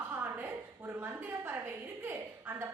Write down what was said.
ஆஹான்னு ஒரு மந்திர பறவை இருக்கு. அந்த